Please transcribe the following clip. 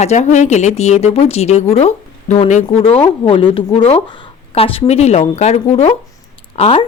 ভাজা হয়ে গেলে দিয়ে দেবো জিরে গুঁড়ো, ধনে গুঁড়ো, হলুদ গুঁড়ো, কাশ্মীরি লঙ্কার গুঁড়ো আর